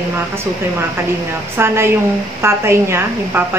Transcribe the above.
Mga kasuki, mga kalingap. Sana yung tatay niya, yung papa